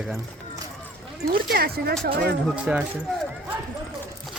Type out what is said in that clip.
এখানে। ঘুরতে আসে না সবাই? সবাই ঘুরতে আসে।